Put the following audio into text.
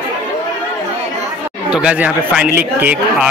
तो गाइस यहाँ पे फाइनली केक आ